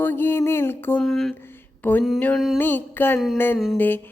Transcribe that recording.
നിൽക്കും പൊന്നുണ്ണിക്കണ്ണന്റെ.